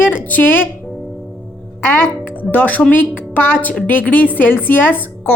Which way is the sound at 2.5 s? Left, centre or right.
Left.